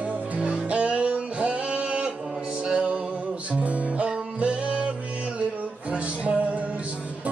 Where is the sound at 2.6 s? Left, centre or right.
Right.